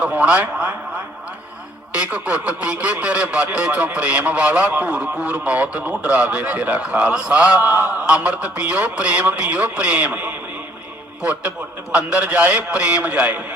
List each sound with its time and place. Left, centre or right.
0.0 s a man's voice: centre
1.9 s a man's voice: centre